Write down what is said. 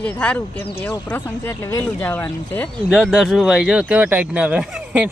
સારું, કેમ કે એવો પ્રસંગ છે એટલે વહેલું જવાનું છે. જો દર્શુભાઈ, જો કેવો ટાઈટ ના આવે.